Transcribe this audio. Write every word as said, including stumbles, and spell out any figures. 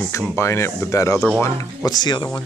Combine it with that other one. What's the other one?